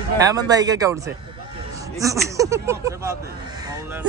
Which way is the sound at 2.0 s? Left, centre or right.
Centre.